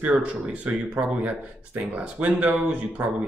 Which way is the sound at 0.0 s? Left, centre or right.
Centre.